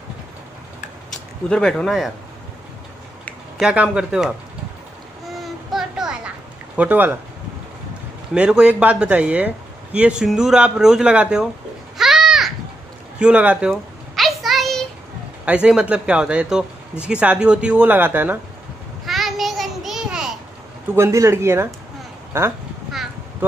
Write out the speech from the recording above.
उधर बैठो ना यार। क्या काम करते हो आप? फोटो वाला। फोटो वाला। मेरे को एक बात बताइए कि ये सिंदूर आप रोज लगाते हो? हाँ। क्यों लगाते हो? ऐसा ही। ऐसे ही मतलब क्या होता है? ये तो जिसकी शादी होती है वो लगाता है ना? हाँ, मैं गंदी है। तू गंदी लड़की है ना? हाँ। हाँ? हाँ। तो।